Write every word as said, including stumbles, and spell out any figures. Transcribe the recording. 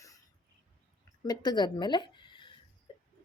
ಮೆತ್ತಗಾದ್ಮೇಲೆ.